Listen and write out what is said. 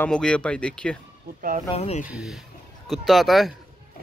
हो गई है भाई, देखिए। कुत्ता आता है ना इसलिए। कुत्ता आता है।